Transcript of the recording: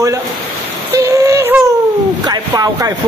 Cai pau, cai fogo.